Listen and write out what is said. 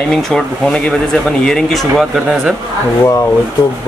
Timing short होने की वजह से अपन इयरिंग की शुरुआत करते हैं सर। वाह, तो।